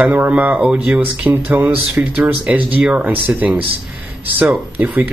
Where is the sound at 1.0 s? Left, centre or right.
Right.